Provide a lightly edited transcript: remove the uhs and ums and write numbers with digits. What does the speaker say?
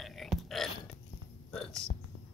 And let's.